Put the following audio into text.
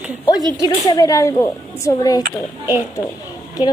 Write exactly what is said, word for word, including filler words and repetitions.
Oye, quiero saber algo sobre esto, esto. Quiero